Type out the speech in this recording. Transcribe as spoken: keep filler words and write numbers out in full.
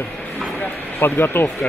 Подготовка.